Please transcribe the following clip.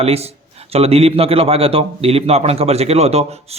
ચલો, દિલીપનો કેટલો ભાગ હતો? દિલીપનો આપણને ખબર છે કેટલો હતો?